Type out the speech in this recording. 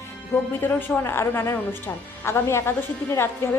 ভোগ বিতরণ সহ আরও নানান অনুষ্ঠান। আগামী একাদশীর দিনে রাত্রি হবে।